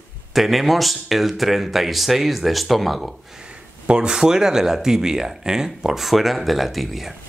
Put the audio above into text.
Tenemos el 36 de estómago, por fuera de la tibia, ¿eh? Por fuera de la tibia.